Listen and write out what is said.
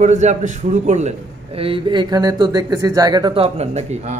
করে যে আপনি শুরু করলেন, এখানে তো দেখতেছি জায়গাটা তো আপনার নাকি? হ্যাঁ।